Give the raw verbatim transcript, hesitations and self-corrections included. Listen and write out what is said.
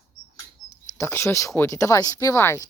Так, щось ходить. Давай, співай.